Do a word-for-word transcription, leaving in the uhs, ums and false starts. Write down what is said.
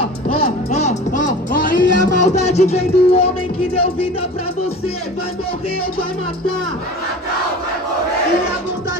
Ó, ó, ó, ó, e a maldade vem do homem que deu vida pra você. Vai morrer ou vai matar? Vai matar ou vai morrer? E a vontade.